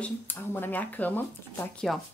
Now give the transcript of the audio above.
Arrumando a minha cama, que tá aqui, ó.